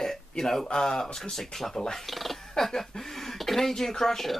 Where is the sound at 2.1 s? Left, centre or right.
Centre.